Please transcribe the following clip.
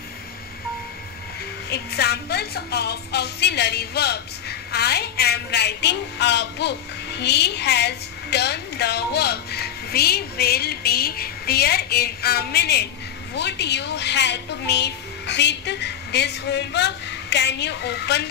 Examples of auxiliary verbs. I am writing a book. He has done the work. We will be there in a minute. Would you help me with this homework? Can you open